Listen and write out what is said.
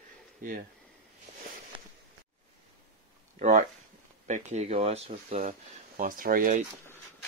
Yeah. Right, back here guys with my 3E.